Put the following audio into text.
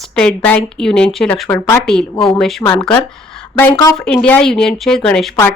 State bank युनियनचे लक्ष्मण पाटील व उमेश मानकर, bank of India युनियनचे गणेश पाटील.